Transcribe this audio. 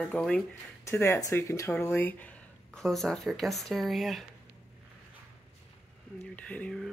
Going to that, so you can totally close off your guest area and your dining room.